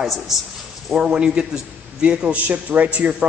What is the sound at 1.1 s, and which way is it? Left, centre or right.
A man's voice, centre.